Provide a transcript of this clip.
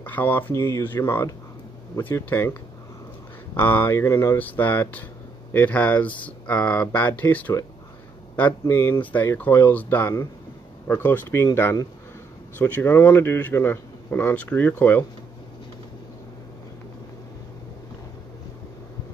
How often you use your mod with your tank, you're going to notice that it has a bad taste to it. That means that your coil's done, or close to being done. So what you're going to want to do is you're going to want to unscrew your coil.